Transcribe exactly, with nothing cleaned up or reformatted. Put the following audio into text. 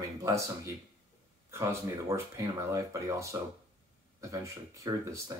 Mean, bless him, he caused me the worst pain of my life, but he also eventually cured this thing.